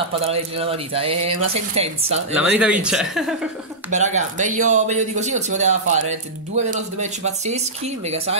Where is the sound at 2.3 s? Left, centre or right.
Centre.